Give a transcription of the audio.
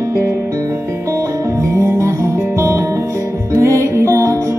Well, I've been afraid of.